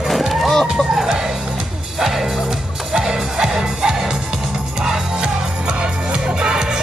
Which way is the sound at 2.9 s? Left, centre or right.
Centre.